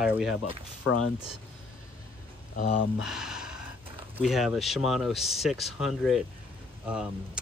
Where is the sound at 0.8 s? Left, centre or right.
Left.